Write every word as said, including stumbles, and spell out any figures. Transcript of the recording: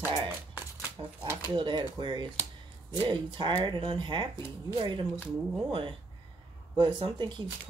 Tired. I, I feel that, Aquarius. Yeah, you tired and unhappy. You ready to move on. But something keeps